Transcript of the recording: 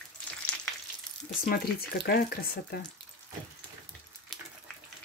Посмотрите, какая красота.